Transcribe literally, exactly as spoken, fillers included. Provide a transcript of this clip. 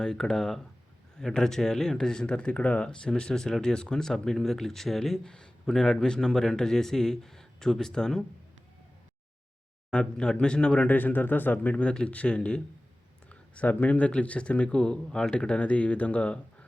ఇక్కడ ఎంటర్ చేయాలి. ఎంటర్ చేసిన తర్వాత ఇక్కడ సెమిస్టర్ సెలెక్ట్ చేసుకొని సబ్మిట్ మీద క్లిక్ చేయాలి. ఇప్పుడు నేను admission number enter చేసి చూపిస్తాను. Admission number enter చేసిన తర్వాత సబ్మిట్ మీద క్లిక్ చేయండి. సబ్మిట్ మీద క్లిక్ చేస్తే మీకు హాల్ టికెట్ అనేది ఈ విధంగా.